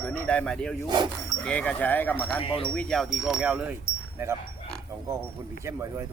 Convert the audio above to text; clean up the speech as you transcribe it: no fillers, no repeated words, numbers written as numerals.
เดี๋ยวนี้ได้หมายเดียวอยู่แกก็ใช้กรรมการเป่านกหวีดยาวตีกลองยาวเลยนะครับต้องก็ขอบคุณพี่เข้มไว้ด้วย